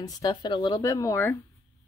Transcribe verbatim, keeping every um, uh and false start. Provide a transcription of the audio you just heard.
And stuff it a little bit more.